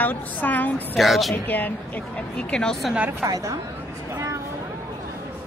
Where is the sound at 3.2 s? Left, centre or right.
Right.